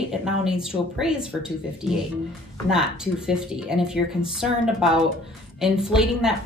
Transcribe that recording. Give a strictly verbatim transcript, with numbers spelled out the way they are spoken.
It now needs to appraise for two fifty-eight, Mm-hmm. not two fifty. And if you're concerned about inflating that